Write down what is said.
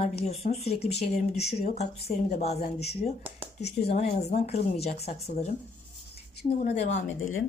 Biliyorsunuz sürekli bir şeylerimi düşürüyor. Kaktüslerimi de bazen düşürüyor. Düştüğü zaman en azından kırılmayacak saksılarım. Şimdi buna devam edelim.